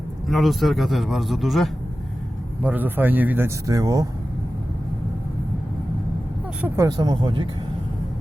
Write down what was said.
No lusterka też bardzo duże. Bardzo fajnie widać z tyłu. No super samochodzik.